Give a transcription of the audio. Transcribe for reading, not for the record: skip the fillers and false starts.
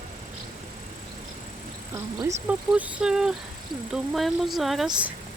А ми з бабусею думаємо зараз.